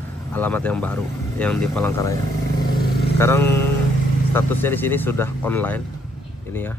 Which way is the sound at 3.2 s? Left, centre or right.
Centre.